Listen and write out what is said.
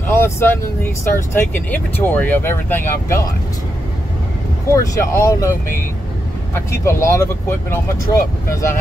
All of a sudden, he starts taking inventory of everything I've got. Of course, you all know me. I keep a lot of equipment on my truck because I